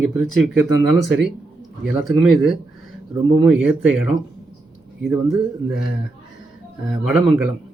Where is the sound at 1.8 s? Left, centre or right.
Centre.